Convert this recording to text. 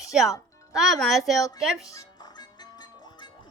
따라 말하세요. 깹.